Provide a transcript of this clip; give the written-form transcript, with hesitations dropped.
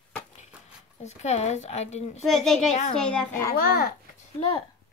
It's because I didn't squish it But they don't stay there down. It forever. worked. Look.